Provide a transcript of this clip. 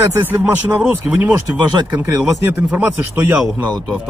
Если машина в розыске, вы не можете вважать конкретно. У вас нет информации, что я угнал эту автомобиль.